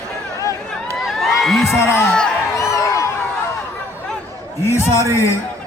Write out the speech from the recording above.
ಈ ಸಾರಿ.